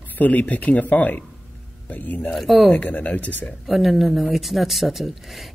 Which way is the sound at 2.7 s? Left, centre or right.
Left.